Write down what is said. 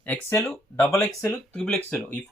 XL, double XL, triple XL ఈ.